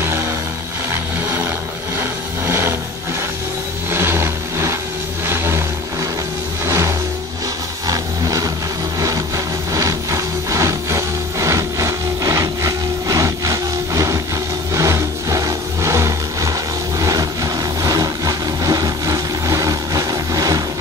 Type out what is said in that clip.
(no speech)